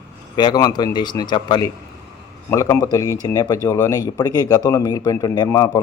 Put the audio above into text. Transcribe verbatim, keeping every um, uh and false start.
వేగవంతం చేసిందని చెప్పాలి. ముళ్ళకంప తొలగించిన నేపథ్యంలోనే ఇప్పటికే గతంలో మిగిలిపోయినటువంటి నిర్మాణ పనులు.